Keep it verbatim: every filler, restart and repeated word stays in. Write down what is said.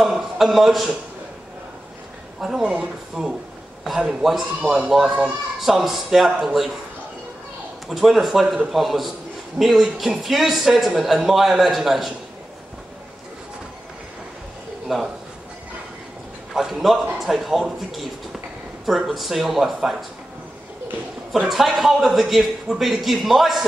Emotion. I don't want to look a fool for having wasted my life on some stout belief, which when reflected upon was merely confused sentiment and my imagination. No, I cannot take hold of the gift, for it would seal my fate. For to take hold of the gift would be to give myself